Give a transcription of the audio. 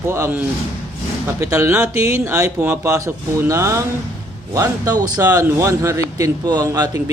Po ang kapital natin ay pumapasok po ng 1,110 po ang ating.